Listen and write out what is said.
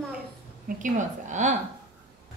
Mickey Mouse.